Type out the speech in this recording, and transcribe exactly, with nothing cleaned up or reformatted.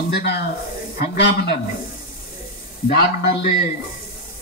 ಮುಂದಿನ ಹಂಗಾಮಿನಲ್ಲಿ ಡ್ಯಾಮ್ನಲ್ಲಿ.